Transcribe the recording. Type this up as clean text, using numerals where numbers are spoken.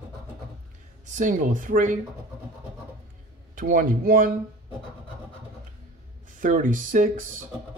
Single 3, 21, 36,